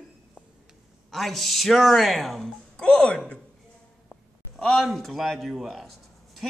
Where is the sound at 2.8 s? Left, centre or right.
Centre.